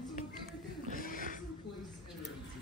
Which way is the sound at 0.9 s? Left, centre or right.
Left.